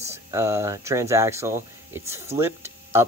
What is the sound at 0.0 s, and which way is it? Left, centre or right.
Speech, centre.